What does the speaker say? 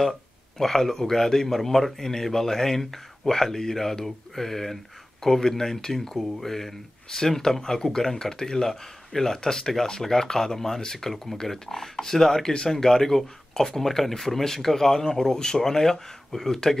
Waxaa la ogaaday marmar inayba lahayn waxa la yiraahdo COVID-19 ku symptom aa ku garan karta ilaa testigaas lagaa qaada maana si kale kuma garata. Sidaa arkaysaan, gaariga qofku markaan information ka qaadano hore u soconaya wuxuu tagi.